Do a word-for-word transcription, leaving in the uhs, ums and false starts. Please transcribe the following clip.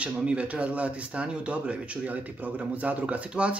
Ćemo mi večeras gledati Staniju Dobrojević u reality programu Zadruga. Situacija